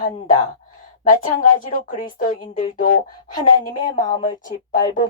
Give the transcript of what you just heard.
한다. 마찬가지로 그리스도인들도 하나님의 마음을 짓밟으.